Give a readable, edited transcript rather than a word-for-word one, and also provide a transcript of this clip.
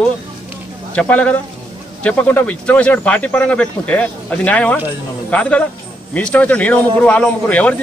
చెప్పాలి కదా. చెప్పకుండా ఇష్టం వచ్చినట్టు పార్టీ పరంగా పెట్టుకుంటే అది న్యాయమా? కాదు కదా. మీ ఇష్టం అయితే నేను ముగ్గురు, వాళ్ళు ముగ్గురు, ఎవరు?